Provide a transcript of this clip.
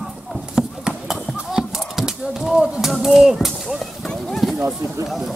Sehr gut, sehr gut.